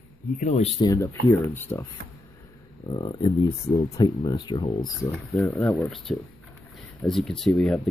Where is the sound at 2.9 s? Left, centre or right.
Centre.